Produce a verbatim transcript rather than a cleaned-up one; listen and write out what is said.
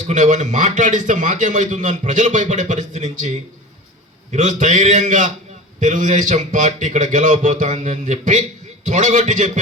చేసుకునేవాడిని మాట్లాడిస్తే మాకేమవుతుందో అని ప్రజలు భయపడే పరిస్థితి నుంచి ఈరోజు ధైర్యంగా తెలుగుదేశం పార్టీ ఇక్కడ గెలవబోతోందని చెప్పి తొడగొట్టి చెప్పే.